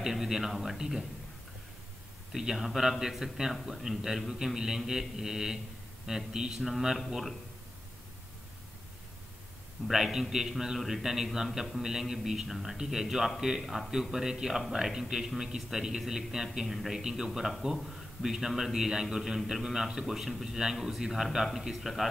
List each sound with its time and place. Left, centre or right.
0.0 s a man's voice: centre
2.3 s a man's voice: centre
9.8 s a man's voice: centre